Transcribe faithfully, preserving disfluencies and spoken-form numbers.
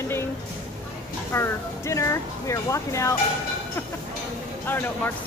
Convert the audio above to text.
Ending our dinner. We are walking out. I don't know what Mark's